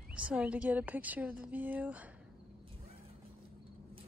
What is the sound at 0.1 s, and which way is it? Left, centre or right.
A woman's voice, centre.